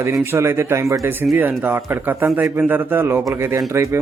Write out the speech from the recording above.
10 నిమిషాలు అయితే టైం పట్టేసింది. అండ్ అక్కడ కథ అంతా అయిపోయిన తర్వాత లోపలికి అయితే ఎంటర్ అయిపోయాము.